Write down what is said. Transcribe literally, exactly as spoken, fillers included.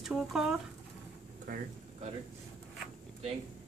Tool called? Cutter. Cutter. Thing.